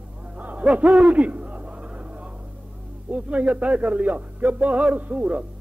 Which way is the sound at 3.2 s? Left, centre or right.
Right.